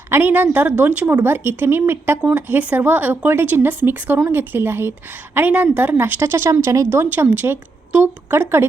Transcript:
आणि नंतर 2 चिमूटभर इथे मी मीठ टाकून हे सर्व कोरडे जिन्नस मिक्स करून घेतलेले आहेत. आणि नंतर नाश्त्याच्या चमच्याने 2 चमचे तूप कडकडीत.